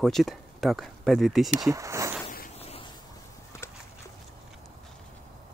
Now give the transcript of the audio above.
Хочет. Так, P2000.